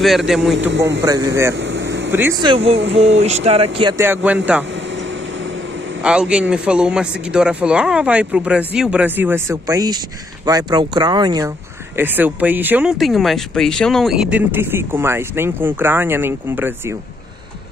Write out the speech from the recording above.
Verde é muito bom para viver. Por isso eu vou estar aqui até aguentar. Alguém me falou, uma seguidora falou: ah, vai para o Brasil, o Brasil é seu país, vai para a Ucrânia, é seu país. Eu não tenho mais país, eu não identifico mais, nem com Ucrânia, nem com Brasil.